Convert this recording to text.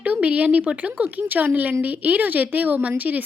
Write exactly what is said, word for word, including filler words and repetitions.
To biryani Potlam cooking channel అండి. ఈరోజైతే ఓ మంచి.